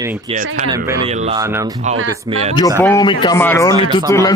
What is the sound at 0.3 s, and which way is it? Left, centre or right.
A man's voice, right.